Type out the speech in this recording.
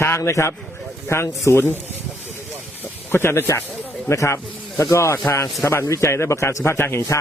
ช้างนะครับ ทางศูนย์ โคจรจักรนะครับ แล้วก็ทางสถาบันวิจัยและบริการสุขภาพช้างแห่งชาติ